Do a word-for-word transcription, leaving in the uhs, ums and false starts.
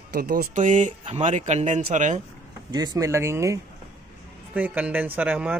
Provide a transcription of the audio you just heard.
तो दोस्तों ये हमारे कंडेंसर हैं जो इसमें लगेंगे। तो ये कंडेंसर है हमारे।